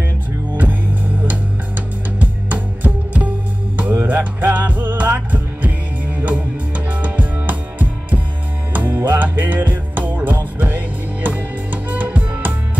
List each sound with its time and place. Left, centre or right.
0.6 s music: right